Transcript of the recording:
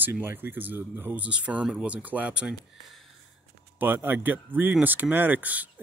Seemed likely because the hose is firm, it wasn't collapsing. But I kept reading the schematics.